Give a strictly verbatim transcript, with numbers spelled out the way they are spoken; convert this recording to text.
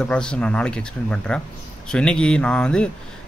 Process நான் நாளைக்கு explain பண்ணுறேன். ஸோ இன்றைக்கி நான் வந்து